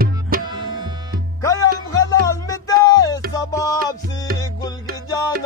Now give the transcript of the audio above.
کیم خلال متے سبب سی گل کی جان۔